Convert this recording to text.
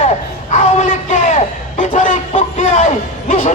আওয়ামী লীগকে বিচারিক প্রক্রিয়ায় নিষিদ্ধ।